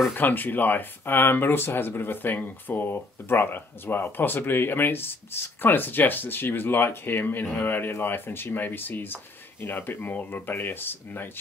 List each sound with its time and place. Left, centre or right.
0.1 s speech: left